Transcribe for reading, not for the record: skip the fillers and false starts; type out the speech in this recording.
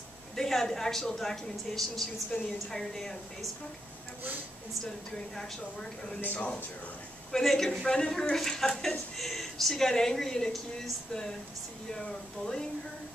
They had actual documentation. She would spend the entire day on Facebook at work instead of doing actual work. And when they confronted her about it, she got angry and accused the CEO of bullying her.